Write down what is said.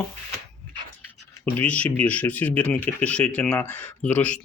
Удвічі більше. Всі збірники підшиті на зручну.